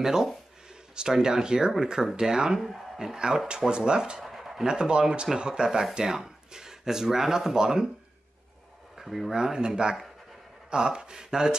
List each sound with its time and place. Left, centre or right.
0.0 s speech: centre
3.2 s speech: centre
4.2 s speech: centre
8.9 s speech: centre